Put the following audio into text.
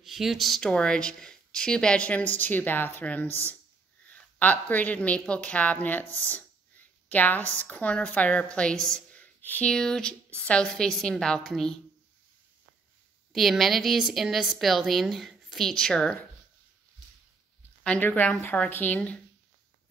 Huge storage, 2 bedrooms, 2 bathrooms, upgraded maple cabinets, gas corner fireplace, huge south-facing balcony. The amenities in this building feature underground parking,